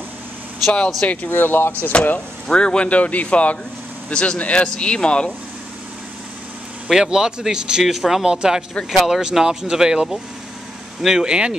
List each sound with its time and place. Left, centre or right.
1.0 s speech: left
2.4 s speech: centre
6.9 s speech: centre
8.9 s speech: centre